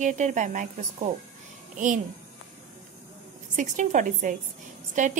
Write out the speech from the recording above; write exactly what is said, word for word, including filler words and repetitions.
By microscope. In sixteen forty-six,